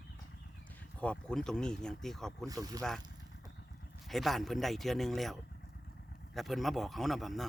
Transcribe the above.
ขอบคุณตรงนี้อย่างที่ขอบคุณตรงที่ว่า ให้บ้านเพิ่นได้เทื่อนึงแล้ว แล้วเพิ่นมาบอกเฮาเนาะบำเนาะ